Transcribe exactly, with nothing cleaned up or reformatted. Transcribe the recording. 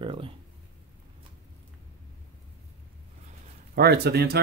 Barely. All right, so the entire